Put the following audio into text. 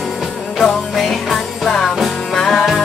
คงไม่หันกลับมา